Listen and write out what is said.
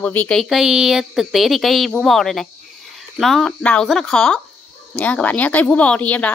Bởi vì cái cây thực tế thì cây vú bò này này nó đào rất là khó nhá các bạn nhé. Cây vú bò thì em đã.